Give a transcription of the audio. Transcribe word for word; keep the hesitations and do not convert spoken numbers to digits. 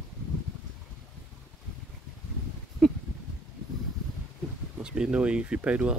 Must be annoying if you pedal up.